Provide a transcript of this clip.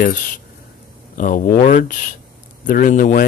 Wards that are in the way.